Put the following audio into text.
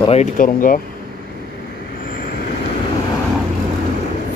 Right करूँगा।